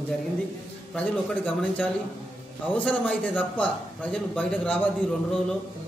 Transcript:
జరిగింది. ప్రజలు ఒకటి గమనించాలి, అవసరమైతే తప్ప ప్రజలు బయటకు రావద్దు ఈ 2 రోజులు.